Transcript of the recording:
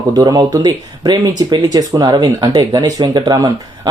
దూరం అవుతుంది. ప్రేమించి పెళ్లి చేసుకున్న అరవింద్ అంటే గణేష్ వెంకట్రామన్.